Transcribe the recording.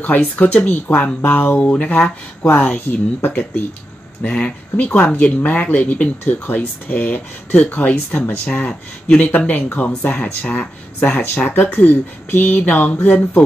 คอยส์เขาจะมีความเบานะคะกว่าหินปกติ นะฮะเขามีความเย็นมากเลยนี่เป็น turquoise แท้ turquoise ธรรมชาติ อยู่ในตำแหน่งของสหัชชะ สหัชชะก็คือพี่น้องเพื่อนฝูง